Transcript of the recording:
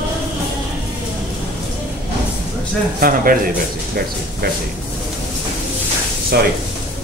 हाँ हाँ, बैठ जाइए बैठ जाइए बैठ जाइए बैठ जाइए। सॉरी।